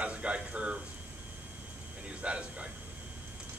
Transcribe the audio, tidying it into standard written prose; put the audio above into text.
As a guide curve and use that as a guide curve.